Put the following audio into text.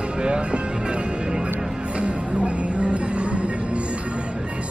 Veya.